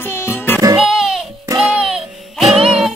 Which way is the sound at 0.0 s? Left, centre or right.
Left.